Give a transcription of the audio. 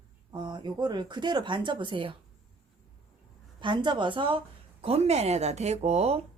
요거를 그대로 반 접으세요. 반 접어서 겉면에다 대고.